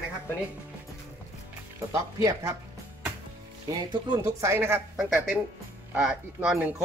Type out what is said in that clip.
นะครับตัวนี้สต็อกเพียบครับ มีทุกรุ่นทุกไซส์นะครับ ตั้งแต่เต็นท์ นอน1 คน